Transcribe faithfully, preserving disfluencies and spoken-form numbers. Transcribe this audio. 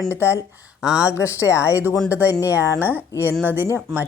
ലാവണ്യത്താൽ ആകൃഷ്ടയായതുകൊണ്ട് തന്നെയാണ് എന്നതിന്.